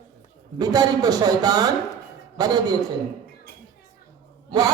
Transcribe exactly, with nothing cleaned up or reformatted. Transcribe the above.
বিতাড়িত শয়তান বানিয়ে দিয়েছেন।